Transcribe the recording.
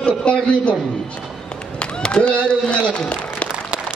पार्नै पर्ने हुन्छ। आएर उमेलाको।